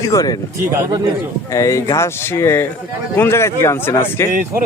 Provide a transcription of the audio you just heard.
কি করেন? এই ঘাস কোন জায়গায় থেকে আনছেন আজকে?